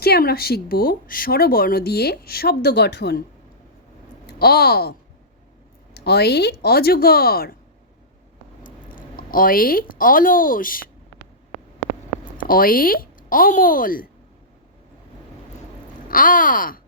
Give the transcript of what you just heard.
আজকে আমরা শিখব স্বরবর্ণ দিয়ে শব্দ গঠন। অ, অয়ে অজগর, অয়ে অলস, অয়ে অমল। আ।